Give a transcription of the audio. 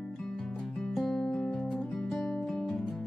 (no speech)